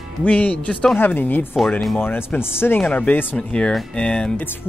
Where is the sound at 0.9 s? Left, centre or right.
Left.